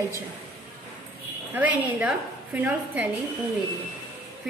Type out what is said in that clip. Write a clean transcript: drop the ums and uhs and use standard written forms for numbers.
છે. હવે એની અંદર ફિનોલ્ફથેલિન ઉમેરીએ.